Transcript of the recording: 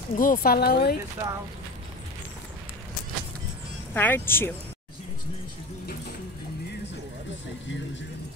Gu, fala oi. Pessoal. Partiu.